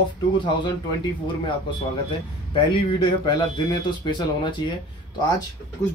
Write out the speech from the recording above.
2024 में आपका स्वागत है। पहली वीडियो है, पहला दिन है तो स्पेशल होना चाहिए। तो आज कुछ